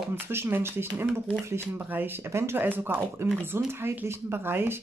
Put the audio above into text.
Im zwischenmenschlichen, im beruflichen Bereich, eventuell sogar auch im gesundheitlichen Bereich.